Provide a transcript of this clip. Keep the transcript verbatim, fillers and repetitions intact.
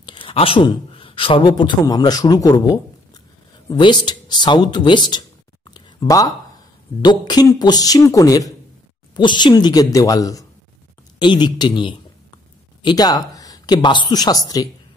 আসুন সর্বপ্রথম আমরা শুরু করব ওয়েস্ট সাউথ ওয়েস্ট বা দক্ষিণ পশ্চিম কোণের পশ্চিম দিকের দেওয়াল, এই দিকটি নিয়ে। এটাকে বাস্তুশাস্ত্রে